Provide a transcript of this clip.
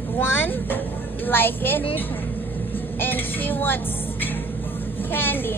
One like it, and she wants candy.